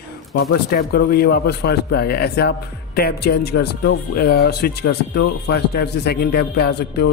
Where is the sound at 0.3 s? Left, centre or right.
Left.